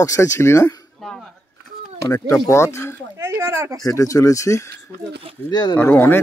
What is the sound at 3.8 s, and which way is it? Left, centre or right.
Speech, left.